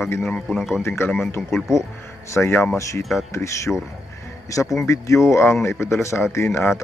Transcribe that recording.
Na naman po ng kaunting kaalaman tungkol po sa Yamashita Treasure. Isa pong video ang naipadala sa atin at